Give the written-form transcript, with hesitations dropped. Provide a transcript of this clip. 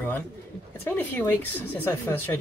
Everyone. It's been a few weeks since I first showed